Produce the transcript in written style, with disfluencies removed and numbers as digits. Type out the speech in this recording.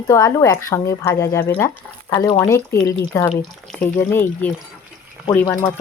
তো আলু একসঙ্গে ভাজা যাবে না, তাহলে অনেক তেল দিতে হবে। সেই জন্যে এই যে পরিমাণ মতো।